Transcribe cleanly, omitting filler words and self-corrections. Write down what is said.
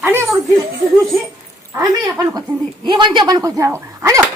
అని ఒక ఇటు చూసి ఆమె పనికొచ్చింది, ఈ మంచిగా పనికొచ్చినారు అని.